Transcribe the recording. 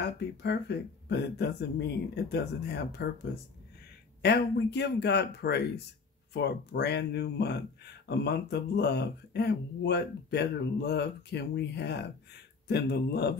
Not be perfect, but it doesn't mean it doesn't have purpose. And we give God praise for a brand new month, a month of love. And what better love can we have than the love